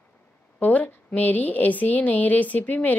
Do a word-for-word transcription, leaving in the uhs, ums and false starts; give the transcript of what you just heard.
और मेरी ऐसी ही नई रेसिपी मेरे।